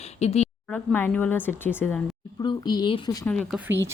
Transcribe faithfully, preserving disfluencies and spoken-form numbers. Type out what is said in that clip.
ఇది ప్రోడక్ట్ మాన్యువల్గా సెట్ చేసేదండి. ఇప్పుడు ఈ ఎయిర్ ఫ్రెషనర్ యొక్క ఫీచర్.